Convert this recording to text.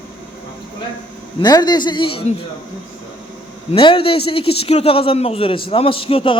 Neredeyse iki çikolata kazanmak üzeresin ama çikolata.